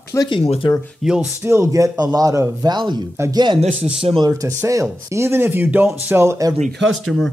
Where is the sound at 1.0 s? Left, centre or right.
Centre.